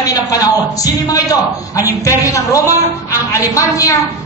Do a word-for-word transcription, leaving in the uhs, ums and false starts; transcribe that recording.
Kanilang panahon. Sino yung mga ito? Ang Imperyo ng Roma, ang Alemanya,